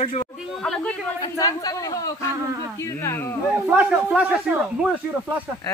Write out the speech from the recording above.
Flask, flask sir, hnuoia sir, flask.